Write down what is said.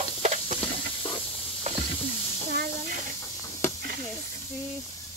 Merci.